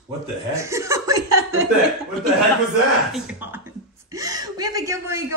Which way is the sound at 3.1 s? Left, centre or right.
Centre.